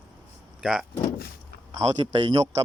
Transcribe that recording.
กะเฮาสิไปยกกับ